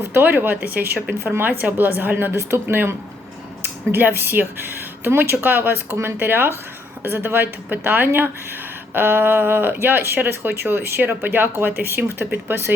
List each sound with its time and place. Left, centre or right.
0.1 s speech: right
2.3 s speech: right